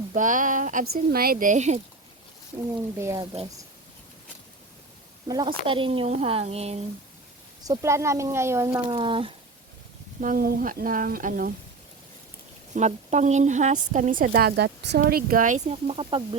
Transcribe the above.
Ba, absent-minded. Yun yung bayabas. Malakas pa rin yung hangin. So, plan namin ngayon mga manguha ng ano, magpanginhas kami sa dagat. Sorry guys, hindi ako makapag